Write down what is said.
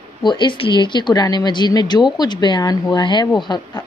वो इसलिए कि कुरान मजीद में जो कुछ बयान हुआ है वो।